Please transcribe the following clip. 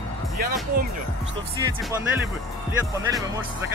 Я напомню, что все эти панели, LED-панели вы можете заказать.